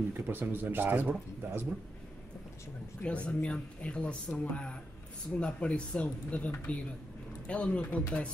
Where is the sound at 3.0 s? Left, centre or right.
Centre.